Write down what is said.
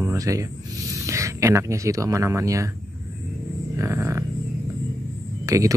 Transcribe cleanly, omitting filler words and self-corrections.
Menurut saya enaknya sih itu aman-amannya. Nah, kayak gitu.